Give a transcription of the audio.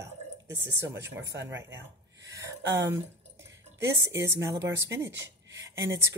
This is so much more fun right now. This is Malabar spinach, and it's